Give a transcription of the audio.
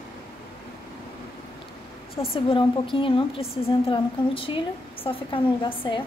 Só segurar um pouquinho, não precisa entrar no canutilho, só ficar no lugar certo.